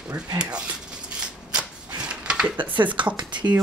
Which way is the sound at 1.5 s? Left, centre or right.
Centre.